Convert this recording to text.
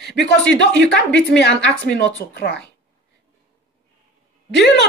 Because you can't beat me and ask me not to cry. Do you know?